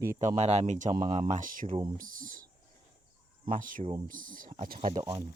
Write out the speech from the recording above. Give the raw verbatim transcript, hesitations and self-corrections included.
Dito marami diyang mga mushrooms. Mushrooms. At saka doon.